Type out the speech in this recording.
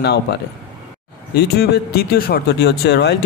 নাও পারে। ইউটিউবের তৃতীয় শর্তটি হচ্ছে রয়্যালটি।